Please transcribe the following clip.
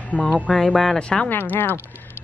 1, 2, 3 là 6 ngăn thấy không?